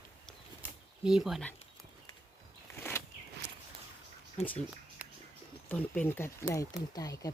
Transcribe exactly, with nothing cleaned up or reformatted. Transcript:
มีบ่นั่น มันสิ ต้นเป็นก็ได้ต้นตายก็